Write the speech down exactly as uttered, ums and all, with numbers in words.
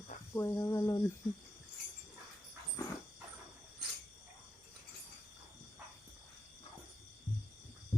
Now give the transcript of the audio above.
กล้วยเขาก็หล่น